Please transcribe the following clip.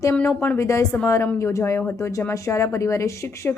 તેમનો પણ વિદાય સમારંભ યોજાયો હતો, જેમાં શાળા પરિવારે શિક્ષક.